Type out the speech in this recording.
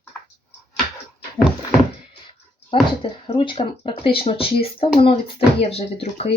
Бачите, ручка практично чиста, воно відстає вже від руки.